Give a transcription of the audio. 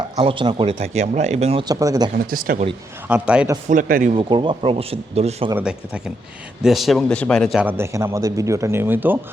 আলোচনা করে থাকি আমরা এবং হচ্ছে আপনাদেরকে দেখানোর চেষ্টা করি। আর তাই এটা ফুল একটা রিভিউ করবো, আপনারা অবশ্যই ধৈর্য সহকারে দেখতে থাকেন। দেশে এবং দেশের বাইরে যারা দেখেন আমাদের ভিডিওটা নিয়মিত,